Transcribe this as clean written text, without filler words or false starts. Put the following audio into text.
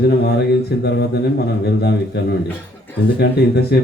భోజనం ఆరగించిన తర్వాతనే మనం వెళ్దాం ఇక్కడ నుండి. ఎందుకంటే ఇంతసేపు.